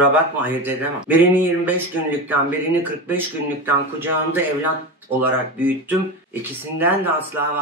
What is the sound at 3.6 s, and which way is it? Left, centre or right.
Speech, centre.